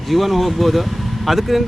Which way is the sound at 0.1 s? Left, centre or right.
Centre.